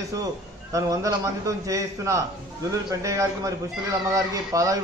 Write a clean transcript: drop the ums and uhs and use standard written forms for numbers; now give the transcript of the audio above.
తను వందల మందితో చేయిస్తున్న జూలూరు పెంటయ్య గారికి మరి పుష్పలీల అమ్మగారికి పాదాభి.